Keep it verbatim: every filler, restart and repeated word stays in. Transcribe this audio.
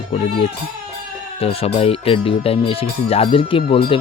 করে দিয়েছি। তো সবাই ডিউ টাইমে এসে গেছে। যাদেরকে বলতে।